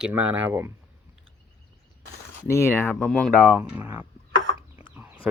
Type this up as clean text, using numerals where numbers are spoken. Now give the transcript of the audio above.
กินมากนะครับผม นี่นะครับมะม่วงดองนะครับ